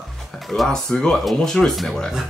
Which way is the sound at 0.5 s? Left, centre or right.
Centre.